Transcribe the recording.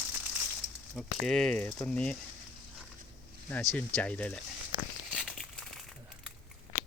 โอเค ต้นนี้ น่าชื่นใจเลยแหละ